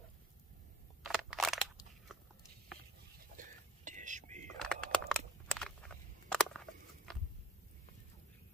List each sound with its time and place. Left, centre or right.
1.0 s crushing: centre
3.3 s whispering: right
4.6 s a sound: centre